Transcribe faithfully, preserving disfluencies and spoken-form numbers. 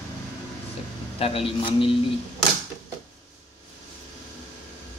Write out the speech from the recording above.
Sekitar lima mili.